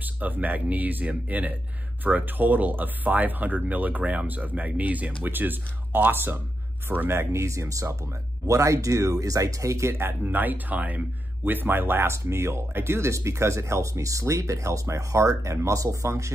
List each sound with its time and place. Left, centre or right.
0.0 s speech: right